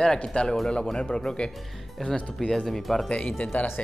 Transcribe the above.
A quitarlo y volverlo a poner, pero creo que es una estupidez de mi parte intentar hacer.